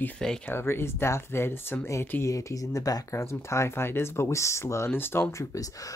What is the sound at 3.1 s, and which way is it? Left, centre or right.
Speech, left.